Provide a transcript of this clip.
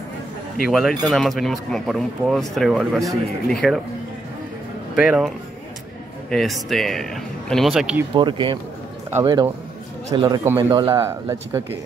Igual ahorita nada más venimos como por un postre o algo así ligero. Pero, venimos aquí porque a Vero se lo recomendó la chica que